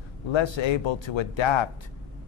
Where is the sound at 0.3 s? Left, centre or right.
Left.